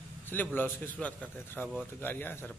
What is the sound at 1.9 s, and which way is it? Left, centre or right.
Speech, left.